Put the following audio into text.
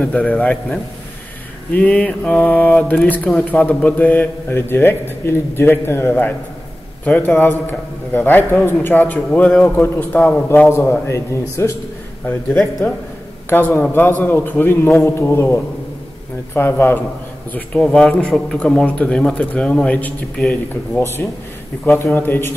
Да rewrite и дали искаме това да бъде редирект или директен rewrite. Правете разлика. Rewrite означава, че URL, който остава в браузъра, е един и същ, а редиректа казва на браузъра: отвори новото URL. Това е важно. Защо е важно? Защото тук можете да имате примерно HTTP или какво си и когато имате